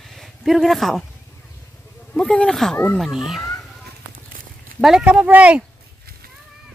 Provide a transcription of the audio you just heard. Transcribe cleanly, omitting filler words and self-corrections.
Pero ginakaon. Mo ginakaon man eh. Balik ka mo, Bray.